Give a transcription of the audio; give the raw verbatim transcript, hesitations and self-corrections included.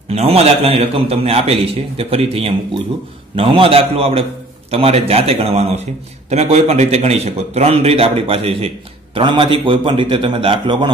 નવમા દાખલાની રકમ તમને આપેલી છે, તે ફરીથી અહીંયા મૂકું છું. નવમા દાખલો આપણે તમારે જાતે ગણવાનો છે. તમે કોઈ પણ રીતે ગણી શકો. ત્રણ રીત આપણી પાસે છે. ત્રણમાંથી કોઈ પણ રીતે તમે દાખલો ગણો.